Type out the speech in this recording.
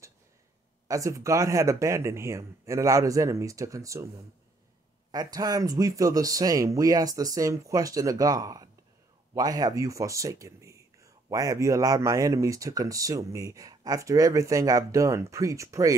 as if God had abandoned him and allowed his enemies to consume him. At times we feel the same. We ask the same question to God. Why have you forsaken me? Why have you allowed my enemies to consume me? After everything I've done, preached, prayed,